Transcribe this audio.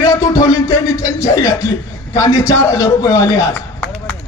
निर्यात उठवली आणि त्यांनी त्यांच्याही घातली. कांदे 4000 रुपये आले आज.